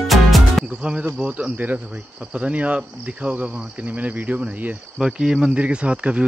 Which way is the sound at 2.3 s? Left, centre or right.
Right.